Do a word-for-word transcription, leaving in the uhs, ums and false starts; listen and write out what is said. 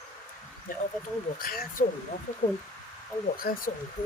เดี๋ยวอ้อก็ต้องบวกค่าส่งเนาะทุกคนต้องบวกค่าส่งเพิ่ม